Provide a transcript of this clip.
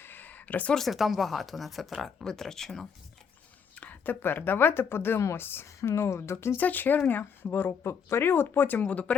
Ресурсів там багато на це витрачено. Тепер давайте подивимось. Ну, до кінця червня беру період, потім буду.